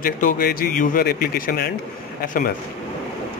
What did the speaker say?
हो गए जी user, application and SMS।